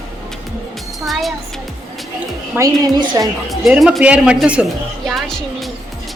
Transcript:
Payasam. My name is வேண்டாம், வெறும பேர் மட்டும் சொல்லு. யாஷினி.